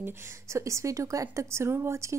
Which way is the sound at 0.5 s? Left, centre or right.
Right.